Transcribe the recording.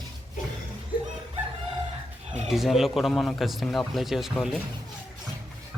డిజైన్లో కూడా మనం ఖచ్చితంగా అప్లై చేసుకోవాలి.